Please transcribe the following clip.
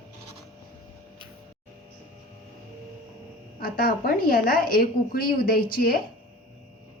आता आपण याला एक उकळी येऊ द्यायची आहे.